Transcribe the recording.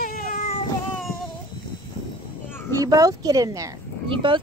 You both get in there. You both.